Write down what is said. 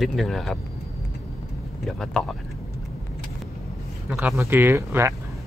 นิดนึงนะครับ เดี๋ยวมาต่อกัน นะครับ เมื่อกี้แวะ